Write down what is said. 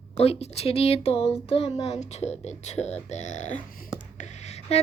Oy, içeriye doldu hemen, tövbe tövbe. Ben